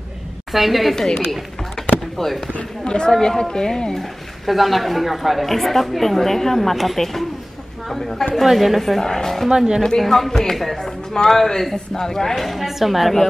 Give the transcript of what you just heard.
Same day as TB and flu. ¿Y esa vieja qué? Because I'm not going to be here on Friday. Esta pendeja, mátate. Come on, Jennifer. Come on, Jennifer. Be home campus. Tomorrow is. It's not a good day. So mad about.